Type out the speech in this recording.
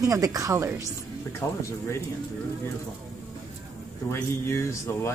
Think of the colors. The colors are radiant. They're really beautiful. The way he used the light.